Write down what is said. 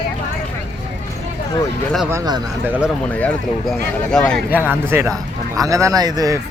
ஓ, இங்கெல்லாம் வாங்க. நான் அந்த கலரை போன ஏலத்தில் விடுவாங்க, அழகாக வாங்கிட்டு. ஏங்க அந்த சைடா? அங்கே தானே இது.